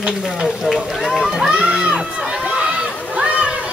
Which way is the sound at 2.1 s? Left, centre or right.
Centre.